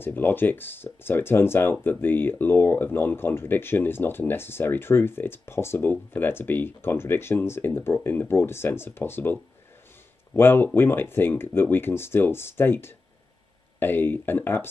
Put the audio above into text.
Logics. So it turns out that the law of noncontradiction is not a necessary truth. It's possible for there to be contradictions in the broadest sense of possible. Well, we might think that we can still state an